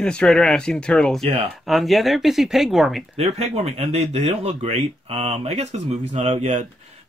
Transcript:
The Shredder, I've seen the Turtles. Yeah. Yeah, they're busy peg warming. They're peg warming, and they don't look great. I guess because the movie's not out yet.